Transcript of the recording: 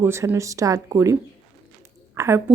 গোছানো স্টার্ট করি। আর।